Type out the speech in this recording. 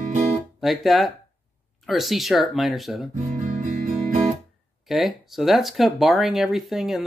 Like that. Or a C sharp minor 7. Okay, so that's cut barring everything in